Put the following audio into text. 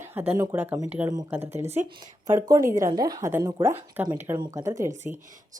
ಅದನ್ನು ಕೂಡ ಕಮೆಂಟ್ಗಳ ಮುಖಾಂತರ ತಿಳಿಸಿ. ಪಡ್ಕೊಂಡಿದ್ದೀರಾ ಅಂದರೆ ಅದನ್ನು ಕೂಡ ಕಮೆಂಟ್ಗಳ ಮುಖಾಂತರ ತಿಳಿಸಿ.